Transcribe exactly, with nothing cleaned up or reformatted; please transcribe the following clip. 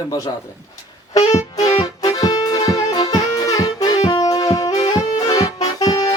Бажати.